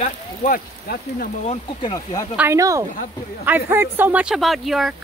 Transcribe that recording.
That's the number one coconut. You have to, I know. I've heard so much about your